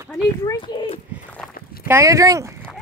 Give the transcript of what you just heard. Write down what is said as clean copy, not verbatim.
I need drinky. Can I get a drink?